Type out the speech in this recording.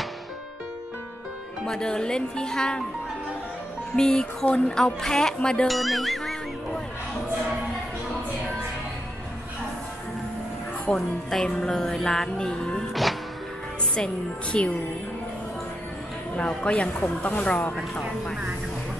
มาเดินเล่นที่ห้าง มีคนเอาแพะมาเดินในห้างด้วย คนเต็มเลยร้านนี้ เซนคิว เราก็ยังคงต้องรอกันต่อไป